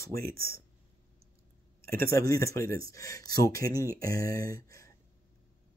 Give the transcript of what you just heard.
Weights. I believe that's what it is. So Kenny.